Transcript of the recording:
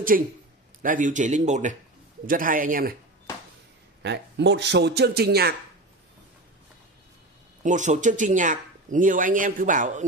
Trình đây, ví dụ chế linh bột này, rất hay anh em này. Đấy, một số chương trình nhạc, nhiều anh em cứ bảo.